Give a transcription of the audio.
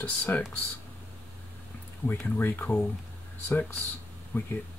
To 6, we can recall 6, we get